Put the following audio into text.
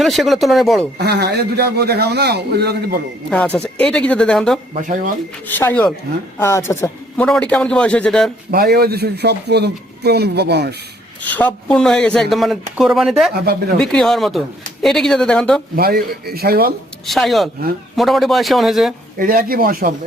সেগুলোর তুলনায় বড়। হ্যাঁ, এই দুটা গরু দেখাবো না, ওইগুলো থেকে বড়। আচ্ছা, এইটা কি যাতে দেখান তো? ভাই, সাইওয়াল। শাহিওয়াল। আচ্ছা, মোটামুটি কেমন কি বয়স হয়েছে এটার? ভাই, ওই যে সব পুরনো পুরনো বয়স। সব পূর্ণ হয়ে গেছে একদম, মানে কোরবানিতে বিক্রি হওয়ার মতো। এটা কি যাতে দেখান তো? ভাই, সাইওয়াল। শাহিওয়াল। হ্যাঁ। মোটামুটি বয়স কেমন হয়েছে? এটা একই বয়স সব।